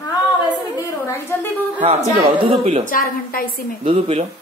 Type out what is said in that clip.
हाँ वैसे भी देर हो रहा है, जल्दी दूध। हाँ पी लो बाबू, दूध पी लो। 4 घंटा इसी में दूध पी लो।